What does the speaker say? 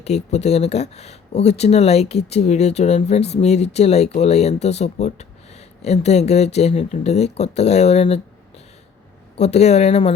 ఇవ్వకపోతే కనుక ఒక చిన్న లైక్ ఇచ్చి వీడియో చూడండి ఫ్రెండ్స్. మీరు ఇచ్చే లైక్ వల్ల ఎంతో సపోర్ట్, ఎంతో ఎంకరేజ్ చేసినట్టు ఉంటుంది. కొత్తగా ఎవరైనా మన